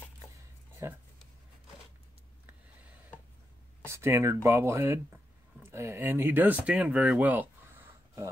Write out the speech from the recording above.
Yeah. Standard bobblehead. And he does stand very well.